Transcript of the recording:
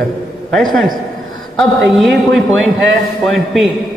Right students, अब ये कोई पॉइंट है, पॉइंट P।